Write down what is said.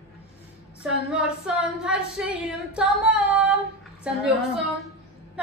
Sen varsan her şeyim tamam. Sen yoksan.